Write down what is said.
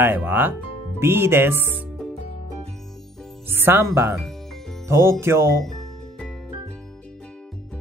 えは B です。3番、東京。